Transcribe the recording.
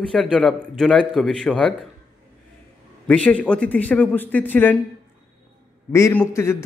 Officer জনাব জুনায়েদ কবির সোহাগ। বিশেষ অতিথি হিসেবে উপস্থিত ছিলেন বীর মুক্তিযোদ্ধা।